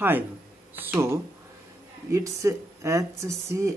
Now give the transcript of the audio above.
5. So its HCF.